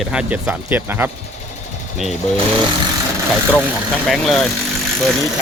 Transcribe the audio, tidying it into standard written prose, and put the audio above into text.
5737 นะครับ นี่เบอร์สายตรงของช่างแบงค์เลย เบอร์นี้ใช้